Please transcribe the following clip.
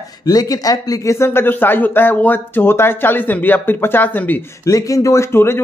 लेकिन एप्लीकेशन का जो साइज होता है वो होता है 40 MB या फिर 50 MB, लेकिन जो स्टोरेज।